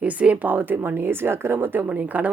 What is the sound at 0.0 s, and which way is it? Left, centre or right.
A woman's voice, centre.